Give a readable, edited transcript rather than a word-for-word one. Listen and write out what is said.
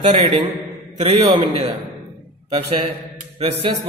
അടുത്ത റീഡിംഗ് 3 ഓമിന്റേതാണ്. പക്ഷേ റെസിസ്റ്റൻസ്.